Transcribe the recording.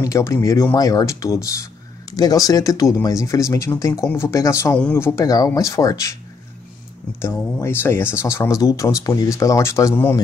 Que é o primeiro e o maior de todos. Legal seria ter tudo, mas infelizmente não tem como, eu vou pegar só um, eu vou pegar o mais forte. Então é isso aí, essas são as formas do Ultron disponíveis pela Hot Toys no momento.